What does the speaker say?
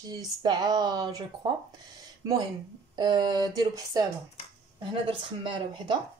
شي 7 je crois. المهم ديروا بحسابها. هنا درت خمارة وحده.